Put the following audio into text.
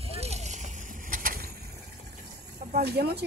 Папа, где мой?